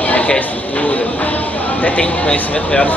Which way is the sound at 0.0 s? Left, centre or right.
Left.